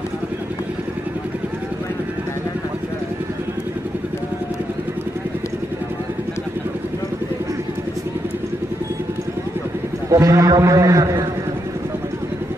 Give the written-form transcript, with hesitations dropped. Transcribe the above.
Siapa?